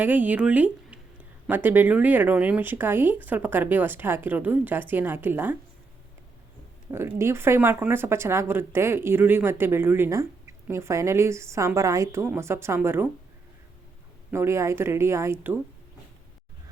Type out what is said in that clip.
ಹಾಗೆ ಈರುಳ್ಳಿ ಮತ್ತು ಬೆಳ್ಳುಳ್ಳಿ, 2 ಒಣಮೆಣ್ಸಿನ್ಕಾಯಿ, ಸ್ವಲ್ಪ ಕರಿಬೇವು ಅಷ್ಟೇ ಹಾಕಿರೋದು, ಜಾಸ್ತಿ ಏನು ಹಾಕಿಲ್ಲ. ಡೀಪ್ ಫ್ರೈ ಮಾಡಿಕೊಂಡ್ರೆ ಸ್ವಲ್ಪ ಚೆನ್ನಾಗಿ ಬರುತ್ತೆ ಈರುಳ್ಳಿ ಮತ್ತು ಬೆಳ್ಳುಳ್ಳಿನ. ನೀವು ಫೈನಲಿ ಸಾಂಬಾರು ಆಯಿತು, ಮೊಸಪ್ಪು ಸಾಂಬಾರು ನೋಡಿ ಆಯಿತು, ರೆಡಿ ಆಯಿತು.